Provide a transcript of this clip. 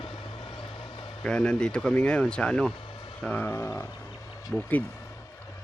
Kaya nandito kami ngayon sa ano, sa bukid.